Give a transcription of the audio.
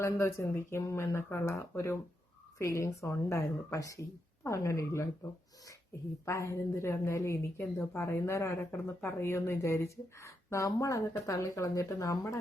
എന്തോ ചിന്തിക്കും എന്നൊക്കെയുള്ള ഒരു ഫീലിങ്സ് ഉണ്ടായിരുന്നു. പക്ഷേ ഇപ്പം അങ്ങനെ ഇല്ല കേട്ടോ. ഇപ്പം ആരെന്തൊരു പറഞ്ഞാലും എനിക്കെന്തോ പറയുന്നവരവരെ കിടന്ന് പറയുമെന്ന് വിചാരിച്ച് നമ്മളതൊക്കെ തള്ളിക്കളഞ്ഞിട്ട് നമ്മുടെ